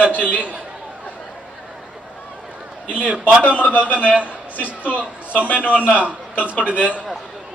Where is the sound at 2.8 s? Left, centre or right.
Right.